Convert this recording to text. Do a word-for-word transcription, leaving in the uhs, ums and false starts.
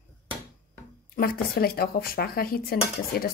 Macht das vielleicht auch auf schwacher Hitze, nicht, dass ihr das